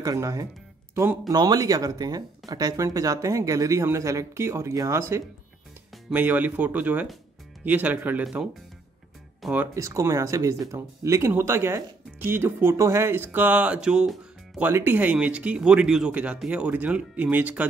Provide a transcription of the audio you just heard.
करना है तो हम नॉर्मली क्या करते हैं, अटैचमेंट पे जाते हैं, गैलरी हमने सेलेक्ट की और यहाँ से मैं ये वाली फ़ोटो जो है ये सेलेक्ट कर लेता हूँ और इसको मैं यहाँ से भेज देता हूँ। लेकिन होता क्या है कि जो फ़ोटो है इसका जो क्वालिटी है इमेज की वो रिड्यूस होके जाती है, ओरिजिनल इमेज का।